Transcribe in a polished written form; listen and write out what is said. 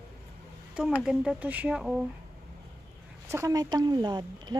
Ito, maganda to siya, oh. Saka may tanglad.